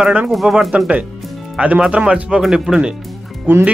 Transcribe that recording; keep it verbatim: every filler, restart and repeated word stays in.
పెరగడానికి ఉపయోగపడుతుంటాయి. అది మాత్రం మర్చిపోకండి ఎప్పుడు. కుండీ.